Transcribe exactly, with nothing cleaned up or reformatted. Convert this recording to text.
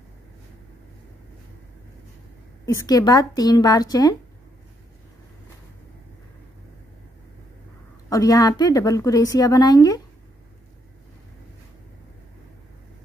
इसके बाद तीन बार चेन और यहाँ पे डबल क्रोशिया बनाएंगे।